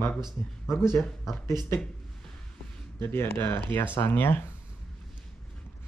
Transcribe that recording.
Bagus nih, bagus ya, artistik. Jadi ada hiasannya.